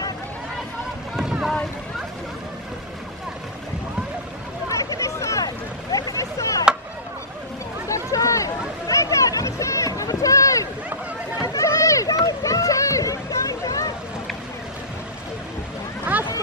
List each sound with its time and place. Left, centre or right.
4.6 s hubbub: left
5.4 s boat: left
7.9 s a sound: left